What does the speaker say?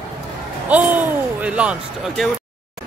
Oh, it launched. Okay.